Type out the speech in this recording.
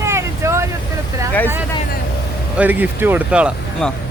ഒരു ഗിഫ്റ്റ് കൊടുത്താളാ. എന്നാ.